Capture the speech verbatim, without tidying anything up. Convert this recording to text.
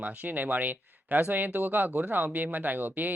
မှာရှိနေနိုင်ပါတယ်။ဒါဆိုရင်သူကဂိုးတစ်ထောင်ပြည့်မှတ်တိုင်ကိုပြေး